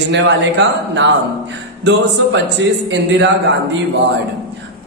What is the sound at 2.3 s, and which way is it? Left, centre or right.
Speech, right.